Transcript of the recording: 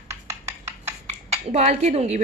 उबाल के दूंगी।